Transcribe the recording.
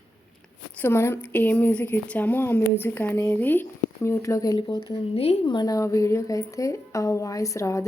So మనం ఏ music ఇచ్చామో ఆ మ్యూజిక్ అనేది మ్యూట్లోకి వెళ్ళిపోతుంది, మన వీడియోకి అయితే ఆ వాయిస్ రాదు.